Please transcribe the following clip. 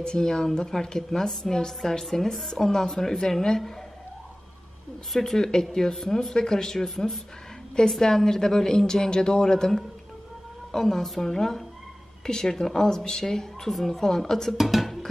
Zeytinyağında fark etmez, ne isterseniz. Ondan sonra üzerine sütü ekliyorsunuz ve karıştırıyorsunuz. Fesleğenleri de böyle ince ince doğradım. Ondan sonra pişirdim az bir şey. Tuzunu falan atıp.